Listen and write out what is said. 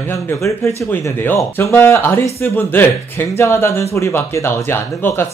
영향력을 펼치고 있는데요. 정말 아리스 분들 굉장하다는 소리밖에 나오지 않는 것 같습니다.